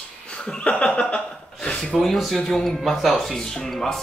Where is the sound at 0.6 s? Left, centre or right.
Left.